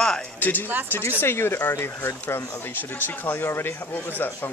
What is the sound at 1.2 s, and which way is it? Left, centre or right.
Speech, left.